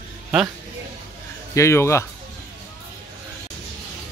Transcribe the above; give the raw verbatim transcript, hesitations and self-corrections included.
हाँ, यही होगा।